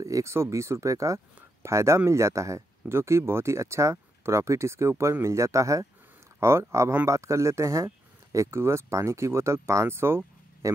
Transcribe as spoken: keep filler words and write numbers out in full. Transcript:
एक सौ बीस रुपये का फ़ायदा मिल जाता है, जो कि बहुत ही अच्छा प्रॉफिट इसके ऊपर मिल जाता है। और अब हम बात कर लेते हैं एक्वेस पानी की बोतल पाँच सौ।